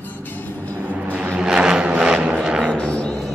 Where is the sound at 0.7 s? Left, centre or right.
Right.